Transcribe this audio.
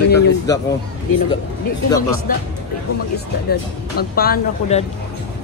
Isda ko. Di ko mag-isda. Di ko mag-isda, Dad. Magpaan ako, Dad.